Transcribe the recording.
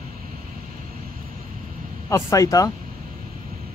قصيتها.